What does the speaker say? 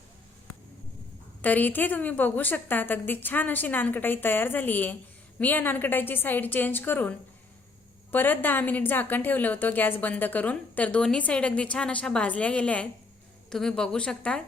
तर इथे तुम्ही बघू शकतात, अगदी छान अशी नानकटाई तयार झाली आहे. मी या नानकटाईची साईड चेंज करून परत 10 मिनिट झाकण ठेवलं होतं गॅस बंद करून. तर दोन्ही साईड अगदी छान अशा भाजल्या गेल्या आहेत, तुम्ही बघू शकता.